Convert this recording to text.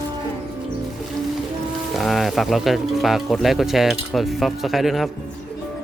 ฝากเราก็ฝากกดไลค์กดแชร์กด subscribe ด้วยนะครับ